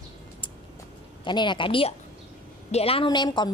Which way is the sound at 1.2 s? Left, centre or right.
Centre.